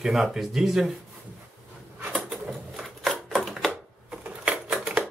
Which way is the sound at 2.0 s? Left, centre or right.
Centre.